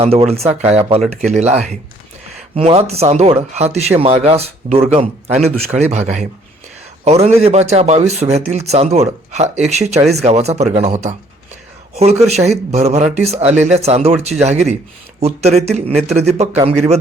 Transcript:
चांदवडचा कायापालट केलेला आहे. मुळात चांदवड हा अतिशय मागास, दुर्गम आणि दुष्काळी भाग आहे. औरंगजेबाच्या 22 सुभ्यातील चांदवड हा 140 गावाचा परगणा होता. होळकरशाहीत भरभराटीस आलेल्या चांदवडची जहागिरी उत्तरेतील नेत्रदीपक कामगिरीबद्दल.